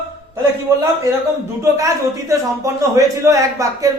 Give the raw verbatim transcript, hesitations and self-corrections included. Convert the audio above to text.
তাহলে কি বললাম? এরকম দুটো কাজ অতীতে সম্পন্ন হয়েছিল এক বাক্যের।